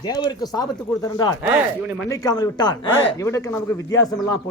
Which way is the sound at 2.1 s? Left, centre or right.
Centre.